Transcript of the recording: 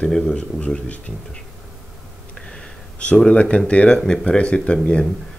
Tener dos usos distintos. Sobre la cantera, me parece también.